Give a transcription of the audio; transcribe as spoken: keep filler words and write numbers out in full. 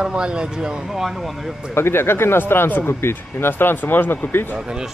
Нормальная тема. Ну, оно наверху. Погоди, а как иностранцу купить? Иностранцу можно купить? Да, конечно.